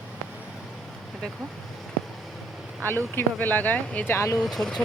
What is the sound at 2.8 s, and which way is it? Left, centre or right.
Speech, left.